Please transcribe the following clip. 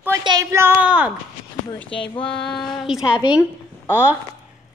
Birthday vlog! Birthday vlog. He's having a